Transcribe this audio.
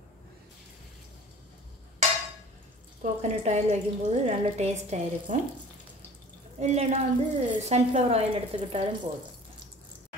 Coconut oil வைக்கும்போது நல்ல டேஸ்ட்டாக இருக்கும். இல்லைன்னா வந்து சன்ஃப்ளவர் ஆயில் எடுத்துக்கிட்டாலும் போதும்.